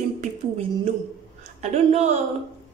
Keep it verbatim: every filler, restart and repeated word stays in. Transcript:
People will know. I don't know.